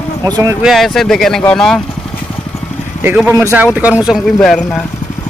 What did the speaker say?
Ngusung kuwi ae sik ndekek ning kono. Iku pemirsa, aku dikon ngusung kuwi Mbak Erna.